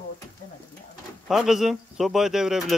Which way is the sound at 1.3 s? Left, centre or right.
Centre.